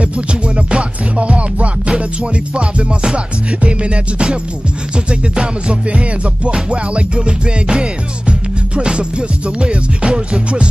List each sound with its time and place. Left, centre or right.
0.0 s music: right